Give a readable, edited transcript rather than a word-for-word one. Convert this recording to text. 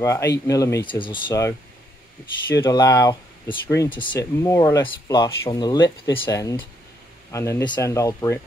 About 8 millimeters or so. It should allow the screen to sit more or less flush on the lip this end, and then this end I'll